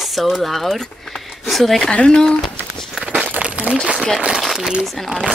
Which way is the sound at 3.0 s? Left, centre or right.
Right.